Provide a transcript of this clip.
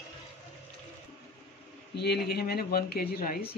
ये लिए हैं मैंने 1 kg rice.